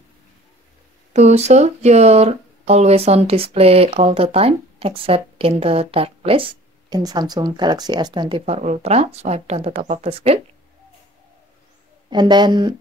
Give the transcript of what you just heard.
To show your always on display all the time, except in the dark place, in Samsung Galaxy S24 Ultra, swipe down the top of the screen. And then